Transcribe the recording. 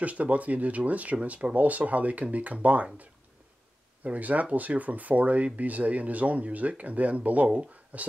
Just about the individual instruments, but also how they can be combined. There are examples here from Fauré, Bizet, and his own music, and then below, a